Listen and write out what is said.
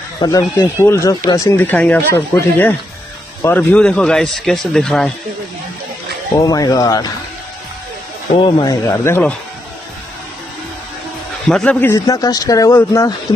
मतलब कि पुल जो क्रॉसिंग दिखाएंगे आप सबको, ठीक है। और व्यू देखो गाइस कैसे दिख रहा है। ओ my God, oh my God, देख लो। मतलब कि जितना कष्ट करे हुए उतना।